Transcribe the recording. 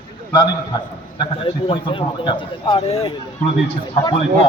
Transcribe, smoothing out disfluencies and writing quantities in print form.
Planning থাকবে। দেখা যাচ্ছে সেই পরিকল্পনাটা কেমন। তুলে দিয়েছেন হাফ।